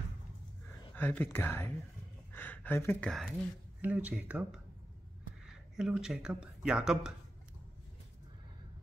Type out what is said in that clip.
Hi, big guy. Hi, big guy. Hello, Jacob. Hello, Jacob. Jacob.